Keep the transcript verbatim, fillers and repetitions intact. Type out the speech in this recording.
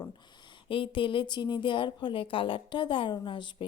এই তেলে চিনি দেওয়ার ফলে কালারটা দারুণ আসবে।